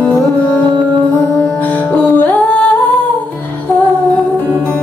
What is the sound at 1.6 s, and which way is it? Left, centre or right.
Music, centre.